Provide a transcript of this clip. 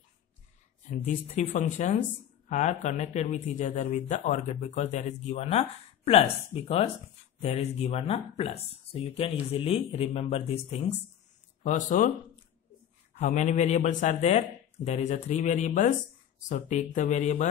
And these three functions are connected with each other with the OR gate, because there is given a plus, So you can easily remember these things. Also, how many variables are there? There is a three variables. So take the variable.